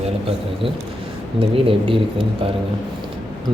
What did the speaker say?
வேலை பார்க்குறாரு. இந்த வீடு எப்படி இருக்குதுன்னு பாருங்கள்.